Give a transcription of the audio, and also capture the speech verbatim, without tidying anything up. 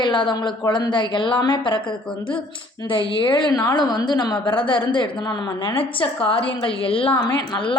இல்லாதவங்களுக்கு குழந்த எல்லாமே பிறக்கிறதுக்கு வந்து இந்த ஏழு நாளும் வந்து நம்ம விரதம் இருந்து எடுத்தோம்னா நம்ம நினச்ச காரியங்கள் எல்லாமே நல்லா.